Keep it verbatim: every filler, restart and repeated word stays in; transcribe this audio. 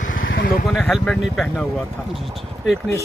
उन लोगों ने हेलमेट नहीं पहना हुआ था। जी जी। एक ने।